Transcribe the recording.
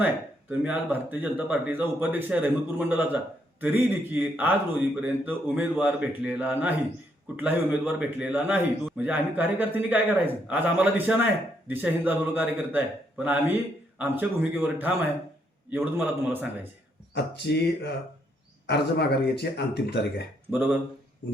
नाही तर मी आज भारतीय जनता पार्टीचा उपाध्यक्ष आहे रहिमतपूर मंडळाचा, तरी देखील आज रोजीपर्यंत उमेदवार भेटलेला नाही, कुठलाही उमेदवार भेटलेला नाही. म्हणजे आम्ही कार्यकर्त्यांनी काय करायचं? आज आम्हाला दिशा नाही, दिशाहीन झालेलो कार्यकर्ता आहे, पण आम्ही आमच्या भूमिकेवर ठाम आहे, एवढंच मला तुम्हाला सांगायचं आहे. आजची अर्ज माघारी याची अंतिम तारीख आहे. बरोबर.